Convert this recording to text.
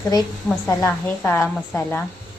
Secret मसाला आहे, काळा मसाला.